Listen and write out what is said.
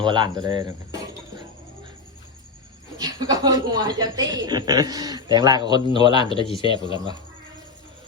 หัวล้านตัวใดนะ ก็หัวจะตี้ แตงล่ากับคนหัวล้านตัวใดสิแซ่บกว่ากันวะ?